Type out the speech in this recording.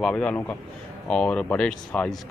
बाबे वालों का और बड़े साइज़।